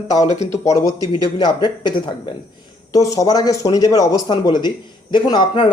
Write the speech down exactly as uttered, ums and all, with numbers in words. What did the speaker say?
তাহলে কিন্তু পরবর্তী ভিডিওগুলি আপডেট পেতে থাকবেন। তো সবার আগে শনিদেবের অবস্থান বলে দিই। দেখুন, আপনার।